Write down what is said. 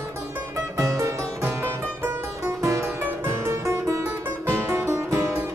(no speech)